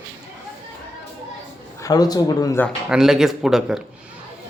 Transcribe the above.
हळूच उघडून जा आणि लगेच पुढं कर.